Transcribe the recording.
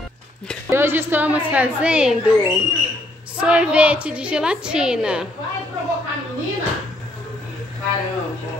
Hoje estamos fazendo sorvete de gelatina. Vai provocar a menina? Caramba.